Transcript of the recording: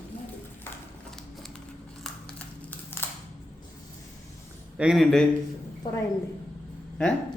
എങ്ങനെയുണ്ട്? സൂപ്പറായിട്ടുണ്ട്. ഏ?